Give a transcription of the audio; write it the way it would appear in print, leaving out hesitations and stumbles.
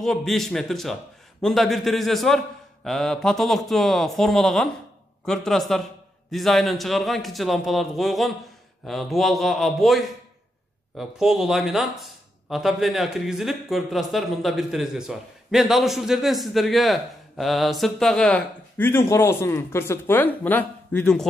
5 метр чыгат. Мында бир терезеси бар, потолокту формалаган, көрүп турасыздар, дизайнын чыгарган, кичи лампаларды койгон, дубалга обой, полу ламинат, отопление киргизилип, көрүп турасыздар, мында бир терезеси бар. Мен дал ушул жерден сиздерге сырттагы үйдүн короосун көрсөтүп коеюн. Мына үйдүн.